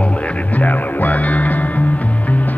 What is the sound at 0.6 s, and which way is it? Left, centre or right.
Music, left.